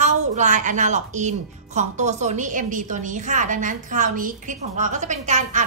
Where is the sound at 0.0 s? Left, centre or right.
Right.